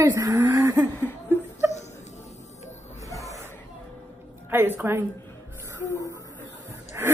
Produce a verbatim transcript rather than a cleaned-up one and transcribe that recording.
I is crying.